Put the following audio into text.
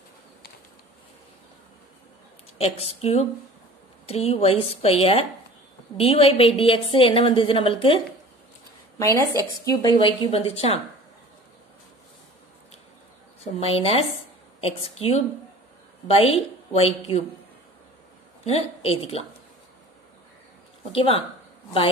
X cube 3y square dy by dx என்ன வந்தது நம்மளுக்கு? Minus x cube by y cube வந்துச்சா? So minus x cube by y cube எழுதிக்கலாம். ஓகேவா?